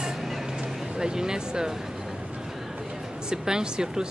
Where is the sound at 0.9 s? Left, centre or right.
Right.